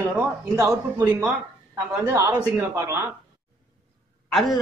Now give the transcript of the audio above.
வரும். இந்த அவுட்புட் மூலியமா நம்ம வந்து ஆர்எஃப் சிக்னலை பார்க்கலாம். அடுத்தது.